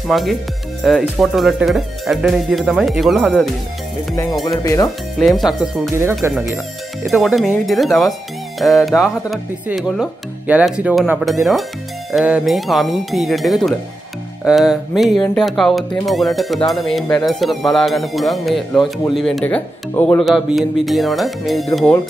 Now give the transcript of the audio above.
මගේ spot wallet එකට add වෙන විදිහට තමයි ඒගොල්ලෝ හදලා තියෙන්නේ. මෙතන දැන් ඔයගොල්ලන්ට පේනවා ක්ලේම් සක්සස්ෆුල් කියලා එකක් කරනවා කියලා. එතකොට මේ විදිහට දවස් 14ක් තිස්සේ ඒගොල්ලෝ Galaxy token අපට දෙනවා මේ ෆාමින් පීරියඩ් එක තුල. මේ ඉවෙන්ට් එකක් ආවොත් එහෙම ඔයගොල්ලන්ට ප්‍රධාන මේන් බැනර්ස් වල බලා ගන්න පුළුවන් මේ launch pool event එක. ඔයගොල්ලෝ ගාව BNB තියෙනවා නම් මේ විදිහට හෝල්ඩ්.